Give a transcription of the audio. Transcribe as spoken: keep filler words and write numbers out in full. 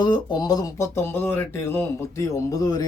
ഒമ്പത് മുപ്പത്തൊമ്പത് വരെ ഇട്ടിരുന്നു. മുപ്പത്തി ഒമ്പത് വരെ.